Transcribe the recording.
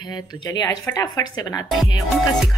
है। तो चलिए आज फटाफट से बनाते हैं उनका सिखा।